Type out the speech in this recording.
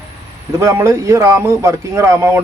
ഇതിപ്പോൾ നമ്മൾ ഈ റാം വർക്കിംഗ് റാമാ.